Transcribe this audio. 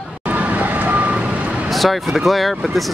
Sorry for the glare, but this is